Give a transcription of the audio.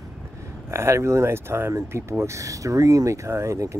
I had a really nice time, and people were extremely kind and